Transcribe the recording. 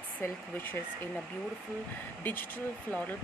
Silk, which is in a beautiful digital floral.